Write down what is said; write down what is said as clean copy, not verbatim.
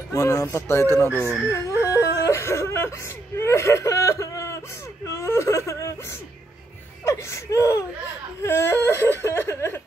Wala, patay tana ron.